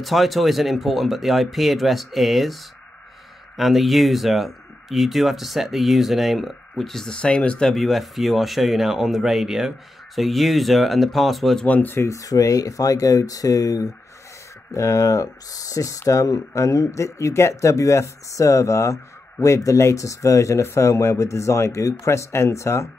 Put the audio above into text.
The title isn't important, but the IP address is, and the user. You do have to set the username, which is the same as WFView. I'll show you now on the radio. So user and the password's 123. If I go to system, and you get WF server with the latest version of firmware with the Xiegu, press enter.